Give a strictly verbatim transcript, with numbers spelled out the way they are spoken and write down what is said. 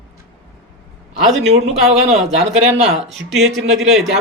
आज निवडणूक आयोगानं जानकर यांना शिट्टी हे चिन्ह दिले. त्या.